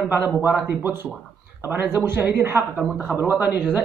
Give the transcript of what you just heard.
بعد مباراة بوتسوانا. طبعا أعزائي المشاهدين، حقق المنتخب الوطني الجزائري.